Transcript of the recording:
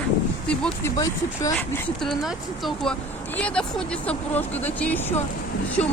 Цей блок знімається п'ятниці 13-го. Є на фоні заброшка, надію, що.